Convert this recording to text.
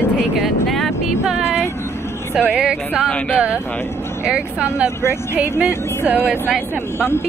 Take a nappy pie. So Eric's on the brick pavement, so it's nice and bumpy.